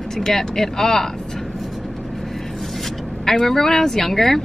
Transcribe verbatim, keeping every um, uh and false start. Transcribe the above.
To get it off. I remember when I was younger,